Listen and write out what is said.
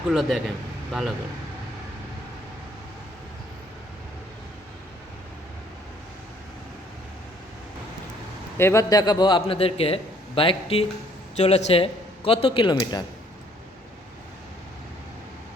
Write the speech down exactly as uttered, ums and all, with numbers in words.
গুলো দেখেন ভালো করে। এবার দেখাবো আপনাদেরকে বাইকটি চলেছে কত কিলোমিটার।